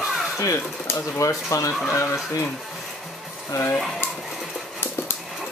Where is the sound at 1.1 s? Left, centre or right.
Left.